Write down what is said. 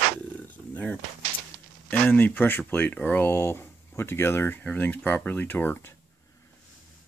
Is in there. And the pressure plate are all put together. Everything's properly torqued.